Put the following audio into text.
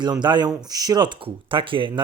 Wyglądają w środku takie.